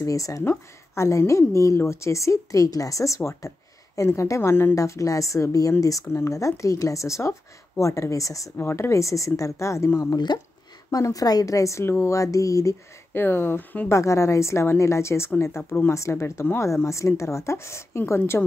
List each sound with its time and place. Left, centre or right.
0.0 s a woman's voice: left
4.7 s a woman's voice: left
8.5 s a woman's voice: left
13.1 s speech: left
13.8 s speech: left